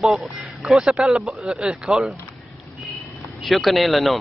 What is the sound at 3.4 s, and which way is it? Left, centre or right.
Speech, centre.